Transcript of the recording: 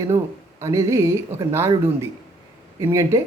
అనేది ఒక నానుడు ఉంది. ఎందుకంటే.